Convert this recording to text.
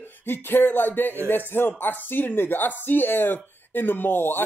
He carried like that, and that's him. I see the nigga. I see Av in the mall.